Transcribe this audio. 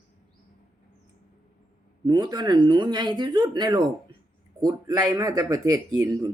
หนูตัวนั้นหนูใหญ่ที่สุดในโลก ขุดไล่มาแต่ประเทศจีนพู้น